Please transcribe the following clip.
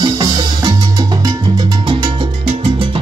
(no speech)